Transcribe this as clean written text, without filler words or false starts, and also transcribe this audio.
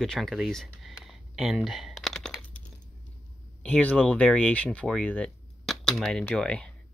Good chunk of these. And here's a little variation for you that you might enjoy.